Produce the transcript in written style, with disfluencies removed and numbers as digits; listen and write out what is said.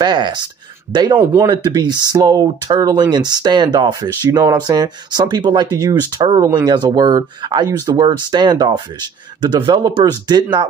fast. They don't want it to be slow, turtling, and standoffish. You know what I'm saying? Some people like to use turtling as a word. I use the word standoffish. The developers did not